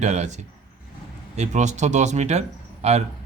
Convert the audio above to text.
আছে। এই প্রস্থ 10 মিটার আর।